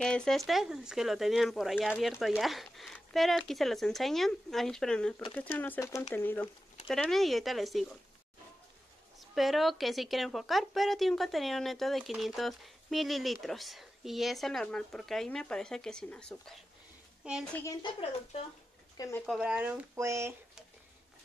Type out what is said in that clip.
Que es este, es que lo tenían por allá abierto ya, pero aquí se los enseño. Ay, espérenme, porque este no es el contenido. Espérenme y ahorita les digo. Espero que sí quieren enfocar, pero tiene un contenido neto de 500 mililitros. Y es el normal, porque ahí me parece que es sin azúcar. El siguiente producto que me cobraron fue